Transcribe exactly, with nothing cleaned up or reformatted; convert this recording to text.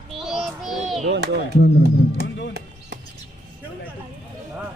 दोन दोन. दोन रन.